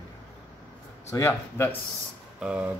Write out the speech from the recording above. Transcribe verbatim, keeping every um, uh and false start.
So yeah, that's a